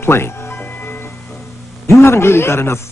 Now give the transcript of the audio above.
Plane. You haven't really got enough.